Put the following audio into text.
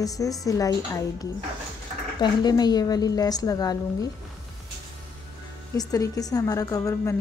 से सिलाई आएगी। पहले मैं ये वाली लेस लगा लूँगी। इस तरीके से हमारा कवर बन।